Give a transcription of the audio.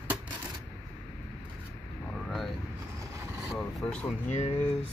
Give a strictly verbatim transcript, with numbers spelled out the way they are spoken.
Alright, so the first one here is.